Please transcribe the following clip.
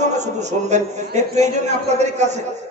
শুধু শুনবেন একটু, এই জন্য আপনাদের কাছে।